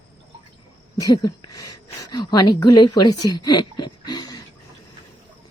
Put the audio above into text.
দেখুন অনেকগুলোই পড়েছে।